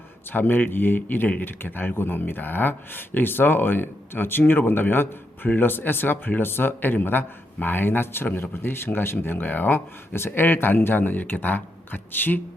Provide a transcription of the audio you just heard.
3L, 2L, 1L 이렇게 달고 놓습니다. 여기서 직류로 본다면 플러스 S가 플러스 L이 뭐다? 마이너스처럼 여러분들이 생각하시면 되는 거예요. 그래서 L 단자는 이렇게 다 같이